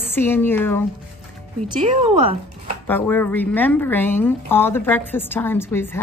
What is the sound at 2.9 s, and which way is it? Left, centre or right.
A woman's voice, centre.